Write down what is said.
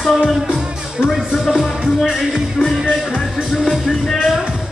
Race at the block to 183, they crash into the tree now.